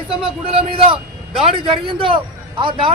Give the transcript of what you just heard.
మైసమ్మ గుడుల మీద దాడి జరిగిందో ఆ దాడి.